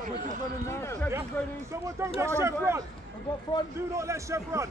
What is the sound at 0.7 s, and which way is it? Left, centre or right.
Speech, centre.